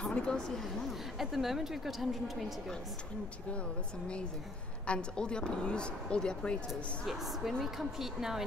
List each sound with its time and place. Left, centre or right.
0.0 s a woman's voice: centre
4.8 s speech: centre
6.7 s a woman's voice: centre